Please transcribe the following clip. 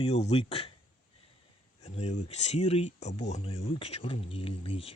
Гнойовик. Гнойовик сірий або гнойовик чорнильний.